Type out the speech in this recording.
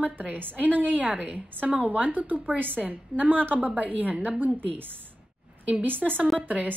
Matres ay nangyayari sa mga 1 to 2% ng mga kababaihan na buntis. Imbis na sa matres,